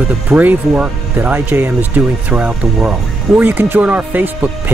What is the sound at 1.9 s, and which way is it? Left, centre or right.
Speech, right.